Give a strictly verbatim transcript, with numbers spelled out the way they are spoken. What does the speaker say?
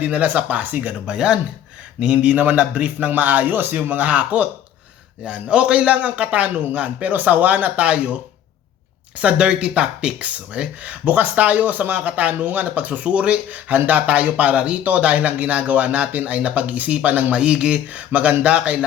Dinala sa Pasig. Ano ba yan? Ni hindi naman na-brief ng maayos yung mga hakot. Yan. Okay lang ang katanungan, pero sawa na tayo sa dirty tactics. Okay? Bukas tayo sa mga katanungan at pagsusuri. Handa tayo para rito dahil ang ginagawa natin ay napag-isipan ng maigi. Maganda kailangan.